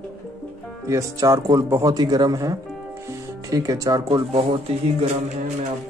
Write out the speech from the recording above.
Yes, charcoal बहुत ही गर्म है, ठीक है, चारकोल बहुत ही गर्म है। मैं आपको